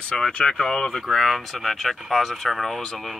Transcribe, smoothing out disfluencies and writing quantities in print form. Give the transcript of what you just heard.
So I checked all of the grounds and I checked the positive terminal. It was a little